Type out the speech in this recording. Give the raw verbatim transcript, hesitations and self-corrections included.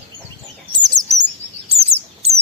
(no speech)